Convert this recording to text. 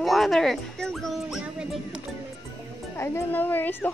Water. Still going up and they could I don't know where is the